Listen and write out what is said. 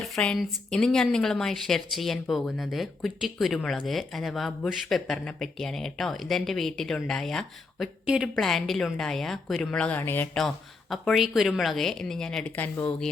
Friends, ഇന്ന് ഞാൻ നിങ്ങളുമായി ഷെയർ ചെയ്യാൻ പോകുന്നത് കുറ്റിക്കുരുമുളക് അഥവാ ബുഷ് പെപ്പറിനെ പറ്റിയാണ് കേട്ടോ. ഇതെന്റെ വീട്ടിലുണ്ടായ ഒറ്റയൊരു പ്ലാന്റിലുണ്ടായ കുരുമുളകാണ് കേട്ടോ. അപ്പോൾ ഈ കുരുമുളക് ഇന്ന് ഞാൻ എടുക്കാൻ പോവുകയാണ്.